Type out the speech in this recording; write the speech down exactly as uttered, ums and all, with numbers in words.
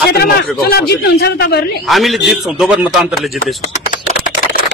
क्षेत्रमा चुनाव जित्नुहुन्छ त तपाईँहरूले? हामीले जित्छौँ, दोबर मतान्तरले जित्दैछौँ।